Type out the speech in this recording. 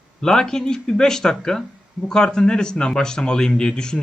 Lakin ilk bir 5 dakika bu kartın neresinden başlamalıyım diye.